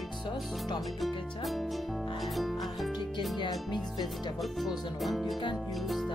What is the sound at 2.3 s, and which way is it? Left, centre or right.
Music, centre.